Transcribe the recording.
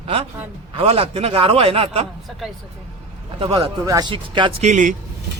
हा, हवा लागते ना, गारवा आहे ना आता. सकाळी सकाळी. आता बघा, तुम्ही अशी कॅच केली.